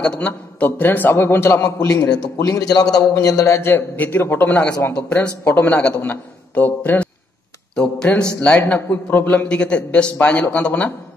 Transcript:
ᱛᱟᱵᱚᱱᱟ᱾ ᱛᱚ ᱯᱷᱨᱮᱱᱰᱥ, ᱟᱵᱚ ᱵᱚᱱ ᱪᱟᱞᱟᱜ ᱢᱟ ᱠᱩᱞᱤᱝ ᱨᱮ᱾ ᱛᱚ ᱠᱩᱞᱤᱝ ᱨᱮ ᱪᱟᱞᱟᱣ ᱠᱟᱛᱮ ᱟᱵᱚ ᱵᱚᱱ ᱧᱮᱞ ᱫᱟᱲᱮᱭᱟᱜᱼᱟ ᱡᱮ ᱵᱷᱤᱛᱤᱨ ᱨᱮ ᱯᱷᱳᱴᱳ ᱢᱮᱱᱟᱜ ᱟᱠᱟᱫ ᱥᱮ ᱵᱟᱝ᱾ ᱛᱚ ᱯᱷᱨᱮᱱᱰᱥ, ᱯᱷᱳᱴᱳ ᱢᱮᱱᱟᱜ ᱟᱠᱟᱫ ᱛᱟᱵᱚᱱᱟ᱾ ᱛᱚ ᱯᱷᱨᱮᱱᱰᱥ, ᱞᱟᱭᱤᱴ ᱨᱮᱱᱟᱜ ᱠᱳᱭ ᱯᱨᱚᱵᱞᱮᱢ ᱤᱫᱤ ᱠᱟᱛᱮ ᱵᱮᱥ ᱵᱟᱭ ᱧᱮᱞᱚᱜ ᱠᱟᱱ ᱛᱟᱵᱚᱱᱟ᱾